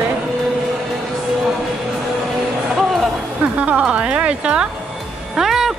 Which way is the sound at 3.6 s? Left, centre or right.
Right.